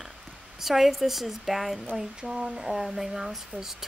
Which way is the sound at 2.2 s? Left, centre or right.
Right.